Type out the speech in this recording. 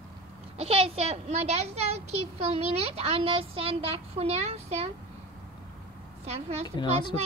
Okay, so my dad's gonna keep filming it. I'm gonna stand back for now, so it's time for us to play the